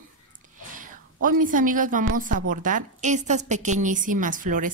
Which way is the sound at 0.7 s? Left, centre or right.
Right.